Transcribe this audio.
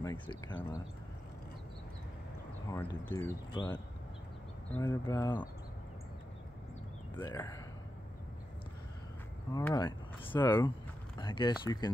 Makes it kind of hard to do, but right about there. All right, so I guess you can